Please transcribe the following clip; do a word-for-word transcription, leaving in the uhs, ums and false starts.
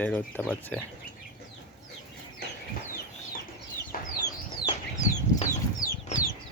রোদ তাপাচ্ছে।